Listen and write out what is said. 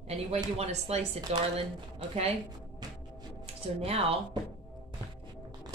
Any way you want to slice it, darling, okay? So now,